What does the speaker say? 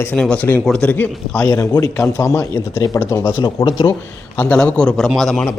வசூலையும் கொடுத்துருக்கு. 1000 கோடி கன்ஃபார்மாக இந்த திரைப்படத்தை வசூலை கொடுத்துரும். அந்த அளவுக்கு ஒரு பிரமாதமான.